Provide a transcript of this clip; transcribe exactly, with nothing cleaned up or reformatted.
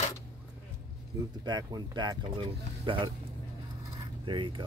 Move the back one back a little about. There you go.